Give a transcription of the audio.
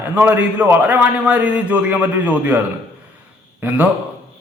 എന്നുള്ള രീതിയിൽ വളരെ മാന്യമായ രീതിയിൽ ചോദിക്കാൻ പറ്റിയ ചോദ്യമായിരുന്നു. എന്തോ.